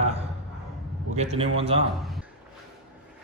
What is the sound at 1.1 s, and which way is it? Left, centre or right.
Speech, centre.